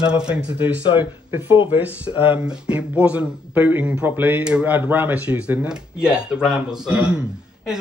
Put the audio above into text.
Another thing to do. So before this, it wasn't booting properly. It had RAM issues, didn't it? Yeah, the RAM was. Here's